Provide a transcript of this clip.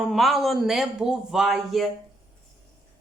Мало не буває.